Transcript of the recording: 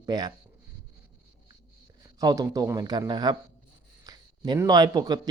8 เข้าตรงๆเหมือนกันนะครับ เน้นนอยปกติ